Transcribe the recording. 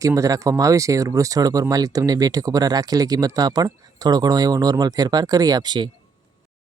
કિંમત રાખવામાં આવી છે. રૂબરૂ સ્થળ પર માલિક તમને બેઠક ઉપર રાખેલી કિંમતમાં પણ થોડો ઘણો એવો નોર્મલ ફેરફાર કરી આપશે.